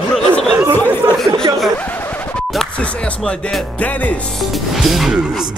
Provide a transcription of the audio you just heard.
Bruder, lass doch mal. Das ist erstmal der Dennis. Dennis.